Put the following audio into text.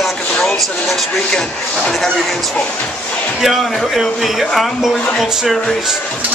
Back at the Mullins Center next weekend, and have your hands full. Yeah, and it'll be an unbelievable series.